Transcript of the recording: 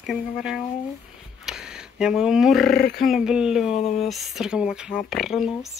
Говорил. Я мою Мурка люблю, она мне столько молока приносит.